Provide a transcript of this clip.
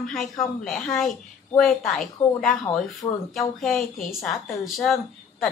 2002, quê tại khu Đa Hội, phường Châu Khê, thị xã Từ Sơn, tỉnh.